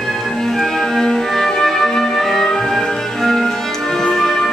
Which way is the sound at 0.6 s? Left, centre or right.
Centre.